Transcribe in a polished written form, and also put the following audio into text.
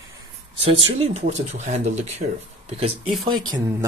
So it's really important to handle the curve, because if I cannot